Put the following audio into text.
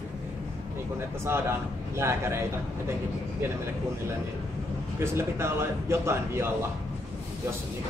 Niin kun, että saadaan lääkäreitä etenkin pienemmille kunnille, niin kyllä sillä pitää olla jotain vialla, jos niin.